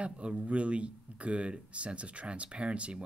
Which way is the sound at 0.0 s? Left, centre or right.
Right.